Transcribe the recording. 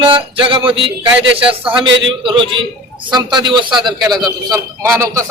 जगामध्ये काही देशात 6 मे रोजी समता दिवस साजरा केला जातो, मानवता.